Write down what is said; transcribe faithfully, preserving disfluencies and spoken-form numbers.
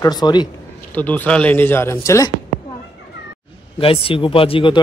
Sorry, तो दूसरा लेने जा रहे हैं हम। चले गाइस, चीकू पाजी को तो।